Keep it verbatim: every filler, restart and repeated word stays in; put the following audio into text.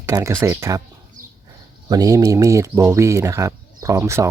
การเกษตรครับ วันนี้มีมีดโบวี่นะครับ พร้อมซอง